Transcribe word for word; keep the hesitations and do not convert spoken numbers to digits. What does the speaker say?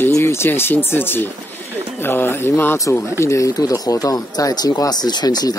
遇见新自己，呃，迎妈祖一年一度的活动在金瓜石劝济。